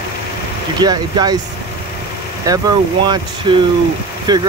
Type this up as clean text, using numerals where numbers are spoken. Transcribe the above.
If you guys ever want to figure